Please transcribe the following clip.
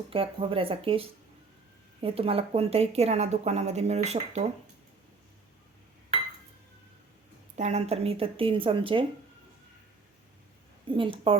सुक्या खोबऱ्याचा किस, हे तुम्हाला कोणत्याही किराणा दुकानामध्ये मिळू शकतो. त्यानंतर मी इथं 3 चमचे मिल्क पावडर.